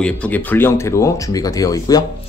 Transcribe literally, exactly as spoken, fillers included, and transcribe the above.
예쁘게 분리 형태로 준비가 되어 있고요.